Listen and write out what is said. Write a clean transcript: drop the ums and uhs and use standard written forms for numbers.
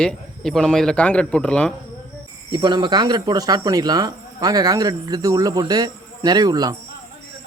இப்போ நம்ம இதில் காங்கிரீட் போட்டுடலாம். இப்போ நம்ம காங்கிரீட் போட ஸ்டார்ட் பண்ணிடலாம். வாங்க, காங்கிரீட் எடுத்து உள்ளே போட்டு நிரவி விடலாம்.